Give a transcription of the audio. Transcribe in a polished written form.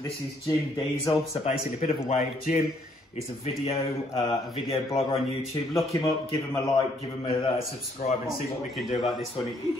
This is Jim Deezle, so basically a bit of a wave. Jim is a video blogger on YouTube. Look him up, give him a like, give him a subscribe, and see what we can do about this one.